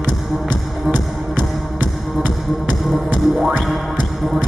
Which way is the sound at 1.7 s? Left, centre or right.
Right.